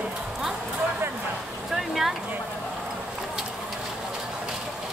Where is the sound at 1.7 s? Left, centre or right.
Centre.